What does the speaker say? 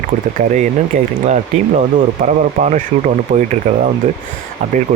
கொடுத்துருக்காரு. என்னென்னு கேட்குறீங்களா? டீமில் வந்து ஒரு பரபரப்பான ஷூட் ஒன்று போயிட்டு இருக்கிறதா வந்து அப்டேட்.